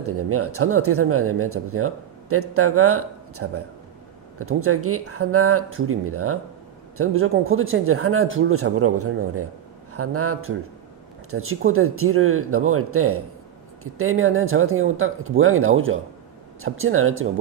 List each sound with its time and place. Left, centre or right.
0.0 s speech: right